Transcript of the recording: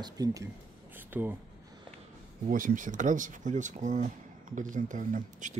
Спинки 180 градусов кладется горизонтально.